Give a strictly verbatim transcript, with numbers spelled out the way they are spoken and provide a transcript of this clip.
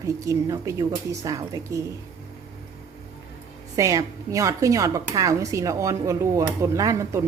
ให้กินเนาะไปอยู่กับพี่สาวตะกี้ แสบยอดคือยอดบักพร้าวจังซี่ละอ่อนอัวรัวต้นล้านมันต้น